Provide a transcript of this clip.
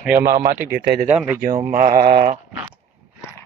Ngayon mga kamatik, dito tayo dadaan. Medyo.